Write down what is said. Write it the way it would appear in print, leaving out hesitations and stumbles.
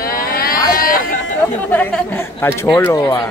Está cholo, va.